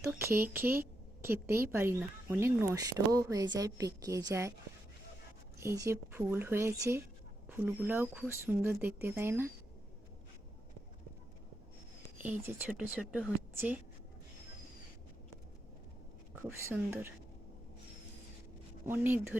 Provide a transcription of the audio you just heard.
তো খেয়ে খেয়ে খেতেই পারি না, অনেক নষ্টও হয়ে যায়, পেকে যায়। এই যে ফুল হয়েছে, ফুলগুলোও খুব সুন্দর দেখতে, তাই না? এই যে ছোট ছোট হচ্ছে, খুব সুন্দর। অনেক।